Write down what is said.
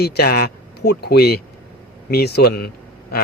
ที่จะพูดคุย มีส่วน